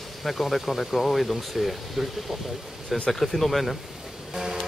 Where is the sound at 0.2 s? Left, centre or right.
Centre.